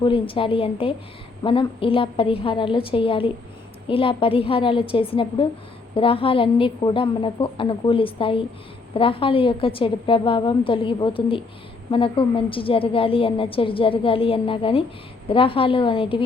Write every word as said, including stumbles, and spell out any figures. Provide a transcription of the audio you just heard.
అనుకూలించాలి అంటే మనం ఇలా పరిహారాలు చేయాలి. ఇలా పరిహారాలు చేసినప్పుడు గ్రహాలన్నీ కూడా మనకు అనుకూలిస్తాయి. గ్రహాల యొక్క చెడు ప్రభావం తొలగిపోతుంది. మనకు మంచి జరగాలి అన్న, చెడు జరగాలి అన్నా కానీ గ్రహాలు అనేటివి.